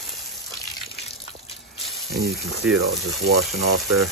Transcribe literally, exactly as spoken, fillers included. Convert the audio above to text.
And you can see it all just washing off there.